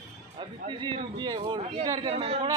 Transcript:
अदिति जी रुकिए, होल्ड इधर इधर मैम थोड़ा।